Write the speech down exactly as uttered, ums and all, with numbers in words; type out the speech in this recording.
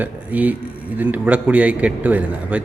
ഈ ഇതിന്റെ ഇവിടെ കൂടിയായി കെട്ട് വരുന്നത്. അപ്പോൾ.